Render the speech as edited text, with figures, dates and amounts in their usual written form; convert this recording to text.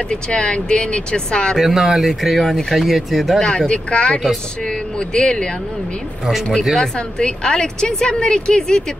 De necesarul. Penale, creioane, caiete, da? Da, adică de care și modele anume. Pentru că e clasa întâi. Alex, ce înseamnă rechizite?